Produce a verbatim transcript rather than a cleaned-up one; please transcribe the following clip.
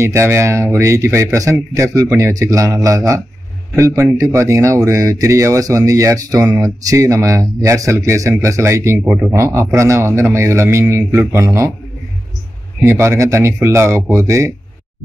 தேவையான ஒரு eighty five percent கிட்ட ஃபில் பண்ணி வச்சுக்கலாம். நல்லா தான் ஃபில் பண்ணிட்டு பார்த்தீங்கன்னா ஒரு த்ரீ ஹவர்ஸ் வந்து ஏர் ஸ்டோன் வச்சு நம்ம ஏர் circulation plus lighting போட்டுருக்கணும். அப்புறம் தான் வந்து நம்ம இதில் மீன் இன்க்ளூட் பண்ணணும். இங்கே பாருங்கள், தண்ணி ஃபுல்லாக போகுது.